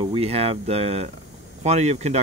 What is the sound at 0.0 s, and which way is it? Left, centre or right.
Speech, right.